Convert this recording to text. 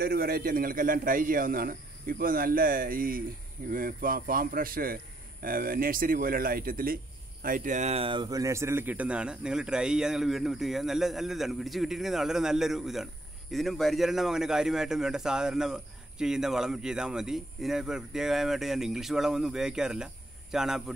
ഒരു വെറൈറ്റി നിങ്ങൾക്കെല്ലാം ട്രൈ ചെയ്യാവുന്നതാണ്. ഇപ്പോൾ നല്ല ഈ farm fresh nursery പോലെയുള്ള ഐറ്റത്തിൽ നഴ്സറിയിൽ കിട്ടുന്നതാണ്. നിങ്ങൾ ട്രൈ ചെയ്യുക, നിങ്ങൾ വീടിന് വിട്ട് ചെയ്യുക. നല്ലതാണ്. പിടിച്ച് കിട്ടിയിട്ടുണ്ടെങ്കിൽ വളരെ നല്ലൊരു ഇതാണ്. ഇതിനും പരിചരണം അങ്ങനെ കാര്യമായിട്ടും വേണ്ട. സാധാരണ ചെയ്യുന്ന വളം ചെയ്താൽ മതി. ഇതിനെ പ്രത്യേകമായിട്ട് ഞാൻ ഇംഗ്ലീഷ് വളമൊന്നും ഉപയോഗിക്കാറില്ല. ചാണകപ്പൊടി.